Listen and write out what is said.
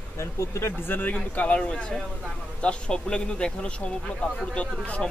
দেন প্রত্যেকটা ডিজাইনের কিন্তু কালার রয়েছে, তার সবগুলো কিন্তু দেখানো সম্ভব না, তারপর যতটুকু সম্ভব।